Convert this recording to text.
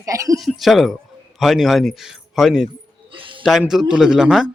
চলো, হয়নি হয়নি হয়নি, টাইম তো তুলে দিলাম। হ্যাঁ।